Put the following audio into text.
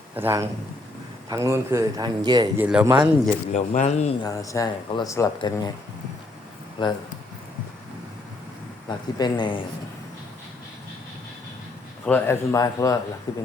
ทางนู้นคือทางเย่เย็นแล้วมันเย็นแล้วมันใช่เขาเราสลับกันไง แล้ว หลักที่เป็นใน เขาเรียก Elfenbein เขาเรียกหลักที่เป็น